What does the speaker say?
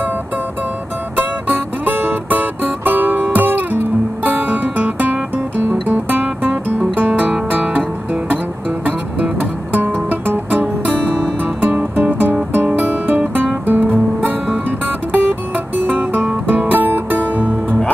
(no speech)